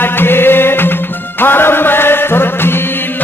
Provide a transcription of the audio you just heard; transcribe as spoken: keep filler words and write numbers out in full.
के हर मैं सुरती।